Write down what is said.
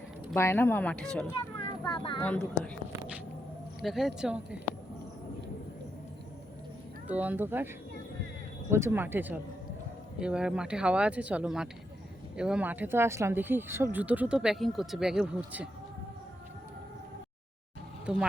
বায়না, মা মাঠে চলো। অন্ধকার দেখা যাচ্ছে আমাকে তো, অন্ধকার। বলছে মাঠে চলো। এবার মাঠে হাওয়া আছে, চলো মাঠে। এবার মাঠে তো আসলাম, দেখি সব জুতো টুতো প্যাকিং করছে, ব্যাগে ভরছে। তো।